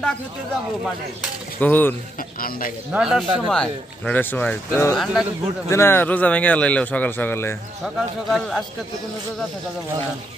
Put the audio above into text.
খেতে যাবো মানে কখন? 9টার সময়। 9টার সময় তো না রোজা ভেঙে লাইলো সকাল সকালে। সকাল সকাল আজকে তো কোনো রোজা থাকা যাবো না।